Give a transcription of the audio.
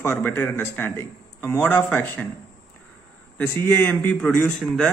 For better understanding. A mode of action. The CAMP produced in the